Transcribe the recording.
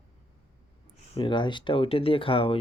রাইসটা ওইটা দিয়ে খাওয়া হয়ে।